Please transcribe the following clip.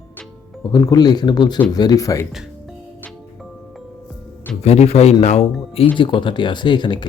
Open করলে এখানে বলছে ভেরিফাইড, ভেরিফাই নাও, এই যে কথাটি আছে এখানে।